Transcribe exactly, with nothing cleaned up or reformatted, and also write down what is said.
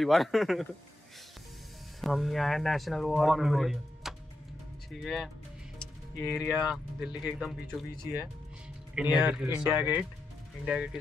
बार। हम यहाँ है national war memorial, ठीक है। ये एरिया दिल्ली के एकदम बीचों बीच ही है, near India Gate. India Gate के।